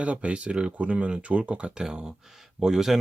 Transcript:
베이스를 고르면 좋을 것 같아요. 뭐 요새는.